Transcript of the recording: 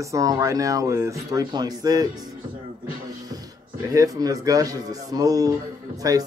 This song right now is 3.6. The hit from this Gushers is smooth, tastes